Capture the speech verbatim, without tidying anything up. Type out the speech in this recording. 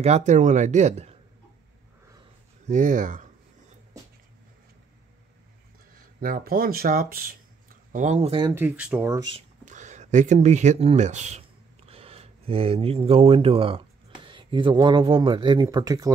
Got there when I did. Yeah. Now, pawn shops, along with antique stores, they can be hit and miss. And you can go into a either one of them at any particular